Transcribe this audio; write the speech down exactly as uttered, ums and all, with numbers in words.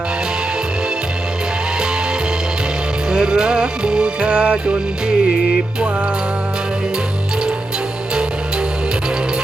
รักบูชาจนชีพวาย